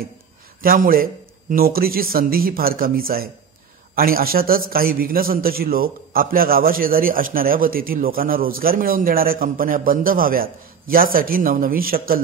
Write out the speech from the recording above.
त्यामुळे नोकरीची संधीही फार कमीच आहे. आणि अशातच काही विघ्नसंतोषी लोक आपल्या गावाशेजारी असणाऱ्या व तेथील लोकांना रोजगार मिळवून देणाऱ्या कंपन्या बंद व्हाव्यात यासाठी नवनवीन शक्कल.